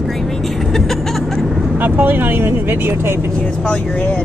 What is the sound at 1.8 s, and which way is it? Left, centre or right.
Speech, right.